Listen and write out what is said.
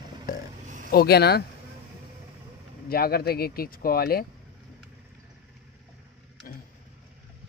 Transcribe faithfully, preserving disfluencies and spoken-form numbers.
ఓకేనా? జాగ్రత్తగా ఎక్కించుకోవాలి.